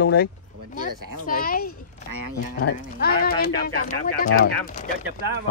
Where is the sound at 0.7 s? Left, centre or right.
Right.